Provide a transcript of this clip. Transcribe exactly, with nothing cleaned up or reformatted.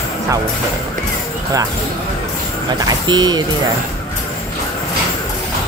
臭係嘛？唔係大啲嗰啲嘅。